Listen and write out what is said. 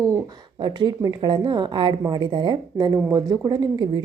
ಟ್ರೀಟ್ಮೆಂಟ್ಗಳನ್ನು add ಮಾಡಿದ್ದಾರೆ. ನಾನು ಮೊದಲು ಕೂಡ ನಿಮಗೆ.